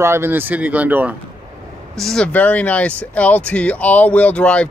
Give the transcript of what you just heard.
Drive in the city of Glendora. This is a very nice LT all-wheel drive.